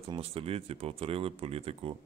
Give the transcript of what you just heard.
Столітті повторили політику.